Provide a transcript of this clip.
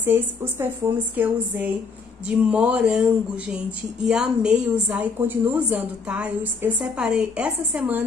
Vocês os perfumes que eu usei de morango, gente, e amei usar e continuo usando, tá? Eu separei essa semana.